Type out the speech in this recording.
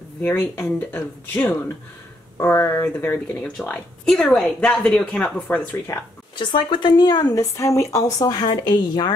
very end of June or the very beginning of July. Either way, that video came out before this recap. Just like with the neon, this time we also had a yarn.